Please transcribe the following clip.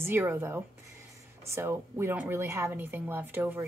0 though, so we don't really have anything left over.